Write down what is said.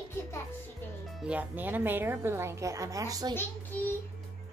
Blanket that she made. Yep, Nana made her a blanket. I'm actually... Binky.